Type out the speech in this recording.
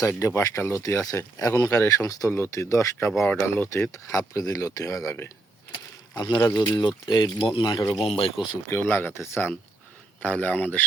4টে 5টা লতি আছে। এখনকার এই সমস্ত লতি 10টা 12টা লতি হাফ কেজি লতি হয়ে যাবে। আপনারা যদি এই নাটোরের বোম্বাই কচু কেউ লাগাতে চান তাহলে আমাদের।